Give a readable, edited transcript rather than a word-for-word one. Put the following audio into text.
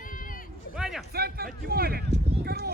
Ваня! Центр поля!